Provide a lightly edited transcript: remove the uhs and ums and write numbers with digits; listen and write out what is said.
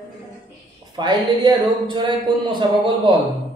Filaria রোগ ছড়ায় কোন মশা? বগল বল।